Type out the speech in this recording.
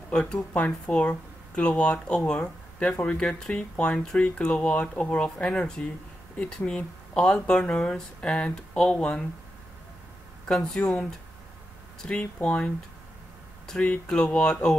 2.4 kilowatt hour. Therefore we get 3.3 kilowatt hour of energy. It means all burners and oven consumed 3.3 kilowatt hour.